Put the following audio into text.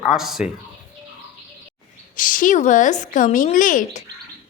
আসছে। She was coming late.